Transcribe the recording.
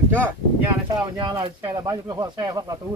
Chưa? Nhà là sao? Nhà là xe là bao nhiêu hoặc xe hoặc là tủ.